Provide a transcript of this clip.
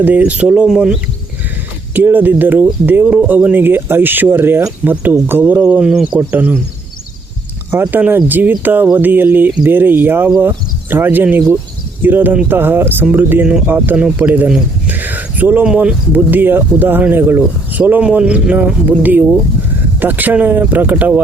ಸೊಲೊಮೋನ ಕೇಳದಿದ್ದರೂ ದೇವರು ಅವನಿಗೆ ಐಶ್ವರ್ಯ ಮತ್ತು ಗೌರವವನ್ನು ಕೊಟ್ಟನು. ಆತನ ಜೀವಿತಾವಧಿಯಲ್ಲಿ ಬೇರೆ ಯಾವ ರಾಜನಿಗೂ ಇರದಂತಹ ಸಮೃದ್ಧಿಯನ್ನು ಆತನು ಪಡೆದನು. ಸೊಲೊಮೋನನ ಬುದ್ಧಿಯ ಉದಾಹರಣೆಗಳು. ಸೊಲೊಮೋನನ ಬುದ್ಧಿಯು ತಕ್ಷಣವೇ ಪ್ರಕಟವಾಯಿತು.